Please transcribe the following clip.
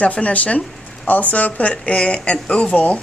Definition. Also put an oval.